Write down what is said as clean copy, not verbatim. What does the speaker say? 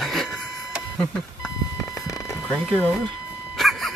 Crank it over.